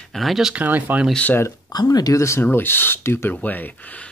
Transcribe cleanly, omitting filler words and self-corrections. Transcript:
And I just kind of finally said, I'm going to do this in a really stupid way.